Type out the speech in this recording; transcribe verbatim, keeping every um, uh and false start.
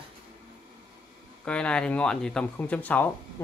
Cây này thì ngọn chỉ tầm không chấm sáu.